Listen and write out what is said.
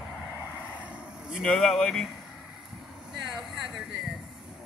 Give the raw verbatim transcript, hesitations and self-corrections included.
You know that lady? No, Heather did.